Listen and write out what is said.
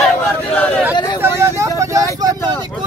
రద్దు చేయాలి ప్రజాస్వామ్యాన్ని.